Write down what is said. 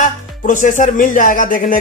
Processor मिल जाएगा देखने।